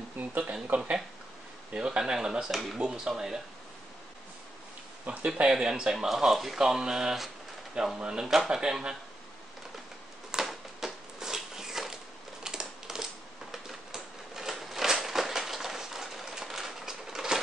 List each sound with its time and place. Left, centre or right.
0.2 s speech: right
1.7 s speech: centre
2.5 s speech: centre
2.8 s speech: centre
5.0 s speech: right
10.4 s a sound: centre
12.4 s crushing: centre
13.5 s typewriter: centre